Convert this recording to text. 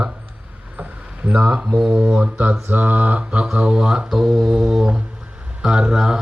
นะโมตัสสะภะคะวะโต อะระ